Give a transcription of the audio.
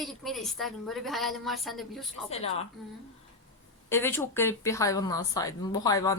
Gitmeyi de isterdim. Böyle bir hayalim var, sen de biliyorsun ablacığım. Mesela eve çok garip bir hayvan alsaydın. Bu hayvan